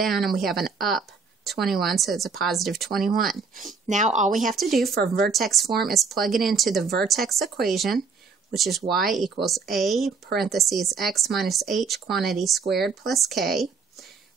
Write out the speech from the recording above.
Down, and we have an up 21, so it's a positive 21. Now all we have to do for vertex form is plug it into the vertex equation, which is y equals a parentheses x minus h quantity squared plus k.